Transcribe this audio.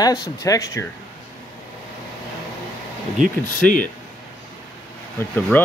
Has some texture. Like you can see it. Like the rust.